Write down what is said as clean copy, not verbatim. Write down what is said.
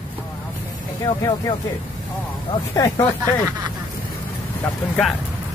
โอเคโอเคโอเคโอเคโอเคโอเคขอบคุณค่ะ。